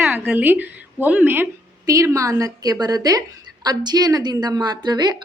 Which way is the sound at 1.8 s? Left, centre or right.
Right.